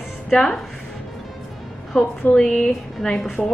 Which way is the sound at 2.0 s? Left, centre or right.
Left.